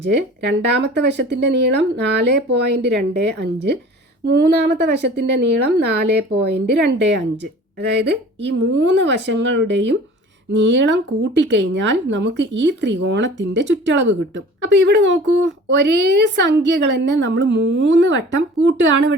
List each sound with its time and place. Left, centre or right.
0.0 s speech: right